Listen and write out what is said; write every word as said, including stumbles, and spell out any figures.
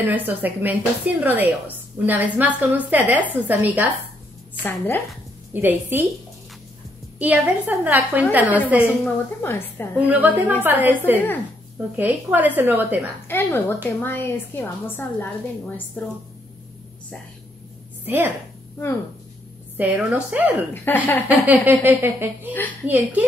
Nuestro segmento Sin Rodeos. Una vez más con ustedes, sus amigas Sandra y Daisy. Y a ver, Sandra, cuéntanos. Tenemos un nuevo tema. Esta, un nuevo tema para este. Ok, ¿cuál es el nuevo tema? El nuevo tema es que vamos a hablar de nuestro ser. Ser. Mm. Ser o no ser. Bien, ¿qué